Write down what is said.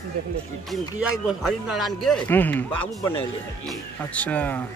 टिमकिया हरिनारायण के बाबू बनैले है। अच्छा।